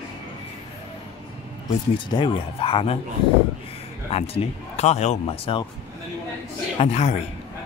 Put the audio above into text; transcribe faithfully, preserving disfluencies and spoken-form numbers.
With me today we have Hannah, Anthony, Kyle, myself, and Harry.